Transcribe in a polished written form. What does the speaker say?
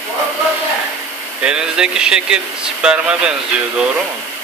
Elinizdeki şekil sperme benziyor, doğru mu?